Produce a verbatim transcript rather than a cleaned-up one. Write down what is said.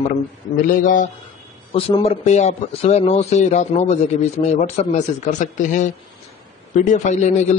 Number मिलेगा। उस number पे आप सुबह नौ से रात नौ बजे के बीच में व्हाट्सएप मैसेज कर सकते हैं। P D F file लेने के लिए।